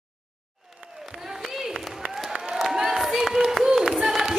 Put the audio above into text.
Paris, merci beaucoup. Ça va.